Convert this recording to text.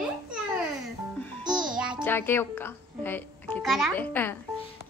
じゃあ開けよっか。はい、開けてみて。うん。